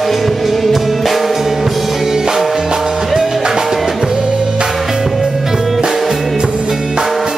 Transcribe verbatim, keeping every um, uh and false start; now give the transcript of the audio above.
Yeah.